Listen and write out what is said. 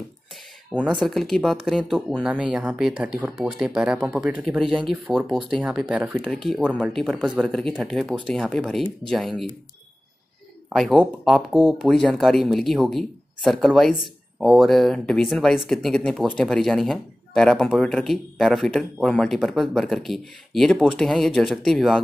Una circle की बात करें तो ऊना में यहाँ पे 34 पोस्टें para pump operator की भरी जाएंगी, 4 पोस्टें यहाँ पे पैराफिटर की और मल्टीपर्पज़ वर्कर की 35 पोस्टें यहाँ पे भरी जाएंगी। I hope आपको पूरी जानकारी मिल गई होगी सर्कल वाइज और डिवीज़न वाइज कितनी कितनी पोस्टें भरी जानी हैं para pump operator की, पैराफिटर और मल्टीपर्पज़ वर्कर की। ये जो पोस्टें हैं ये जल शक्ति विभाग।